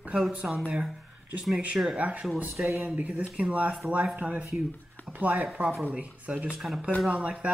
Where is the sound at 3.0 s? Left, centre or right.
Right.